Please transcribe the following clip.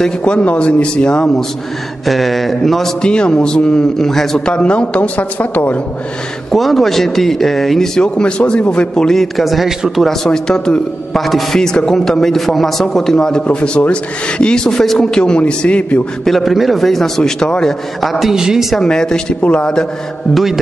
Que quando nós iniciamos, nós tínhamos um resultado não tão satisfatório. Quando a gente iniciou, começou a desenvolver políticas, reestruturações, tanto parte física como também de formação continuada de professores, e isso fez com que o município, pela primeira vez na sua história, atingisse a meta estipulada do IDEB.